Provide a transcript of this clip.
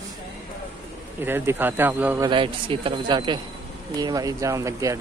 इधर दिखाते हैं आप लोगों को राइट की तरफ जाके। ये भाई जाम लग गया।